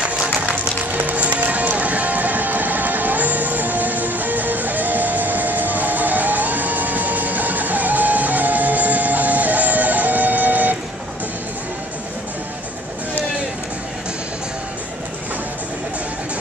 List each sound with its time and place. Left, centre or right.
1.0 s music: right